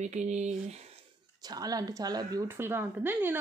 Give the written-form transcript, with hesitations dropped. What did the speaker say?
మీకు చాలా అంటే చాలా బ్యూటిఫుల్గా ఉంటుంది. నేను.